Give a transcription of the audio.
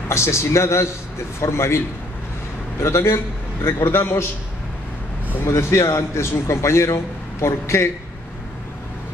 Asesinadas de forma vil. Pero también recordamos, como decía antes un compañero, por qué.